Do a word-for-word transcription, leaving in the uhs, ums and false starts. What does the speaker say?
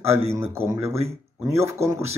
Алины Комлевой. У нее в конкурсе.